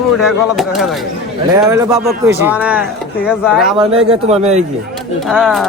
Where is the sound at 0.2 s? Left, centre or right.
Centre.